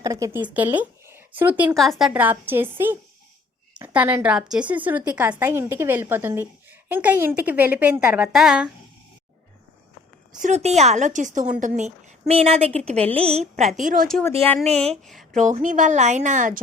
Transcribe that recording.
అక్కడికి తీసుకెళ్ళి శృతిని కాస్త డ్రాప్ చేసి, తనని డ్రాప్ చేసి శృతి కాస్త ఇంటికి వెళ్ళిపోతుంది. ఇంకా ఇంటికి వెళ్ళిపోయిన తర్వాత శృతి ఆలోచిస్తూ ఉంటుంది. మీనా దగ్గరికి వెళ్ళి ప్రతిరోజు ఉదయాన్నే రోహిణి వాళ్ళ ఆయన.